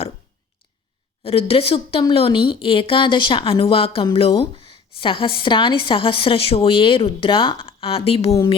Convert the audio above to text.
రుద్రసూక్తంలోని Ekadasa అనువాకంలో సహస్రాని సహస్రశోయే Rudra అధిభూమ్య.